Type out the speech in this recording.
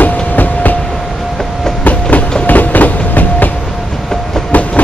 (no speech)